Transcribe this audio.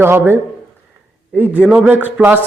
হবে। এই জেনোভেক্স প্লাস।